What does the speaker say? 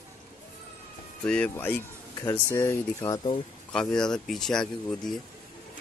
तो ये बाइक घर से दिखाता हूँ, काफ़ी ज़्यादा पीछे आके कूदी है।